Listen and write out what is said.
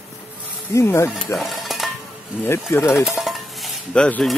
Иногда, не опираясь, даже.